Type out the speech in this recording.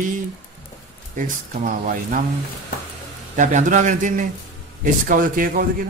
X, Y නම් දැන් අපි අඳුනාගෙන තින්නේ H කවුද K කවුද කියලා.